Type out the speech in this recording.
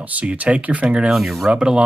So you take your fingernail and you rub it along.